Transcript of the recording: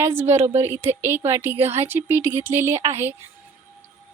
त्याचबरोबर इथे एक वाटी गव्हाचे पीठ घेतलेले आहे.